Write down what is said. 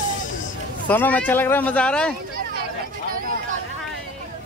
सोनम अच्छा लग रहा है, मजा आ रहा है?